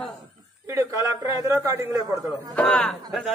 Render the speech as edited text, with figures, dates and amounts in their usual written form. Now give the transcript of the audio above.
వీడు కలెక్టర్ ఎదురో కటింగ్లే కొడతాడు.